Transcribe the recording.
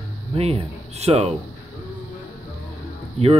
Man, so you're